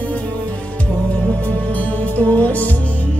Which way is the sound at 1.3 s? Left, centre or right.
Left.